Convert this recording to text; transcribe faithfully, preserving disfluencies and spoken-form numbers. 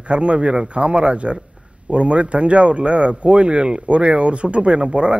கர்ம வீரர் காமராஜர் ஒரு முறை தஞ்சாவூரில் கோயில்கள் ஒரு ஒரு சுற்றுப்பயணம் போகிறார்.